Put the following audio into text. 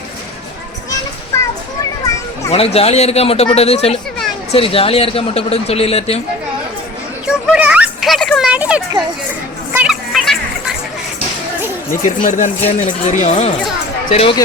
உனக்கு ஜாலியாக இருக்கா மொட்டை போட்டது சொல்லு. சரி, ஜாலியாக இருக்கா மொட்டை போட்டதுன்னு சொல்லி எல்லாத்தையும். சூப்பரா கிடக்கு மாதிரி இருக்கு. நீ கிறுக்கு மாதிரி தான் இருக்கேன்னு எனக்கு தெரியும். சரி, ஓகே.